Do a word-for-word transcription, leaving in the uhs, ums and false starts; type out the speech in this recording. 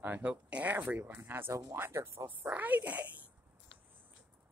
I hope everyone has a wonderful Friday.